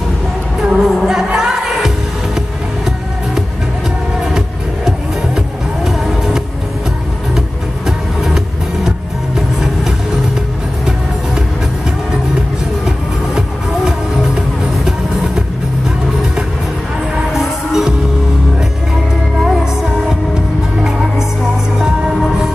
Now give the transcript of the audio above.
That body. We're connected by the sun and all the stars above.